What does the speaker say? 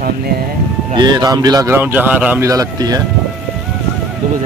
सामने है ये रामलीला ग्राउंड जहाँ रामलीला लगती है।